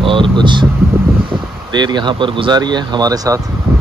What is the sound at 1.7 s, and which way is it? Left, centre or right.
Speech, centre.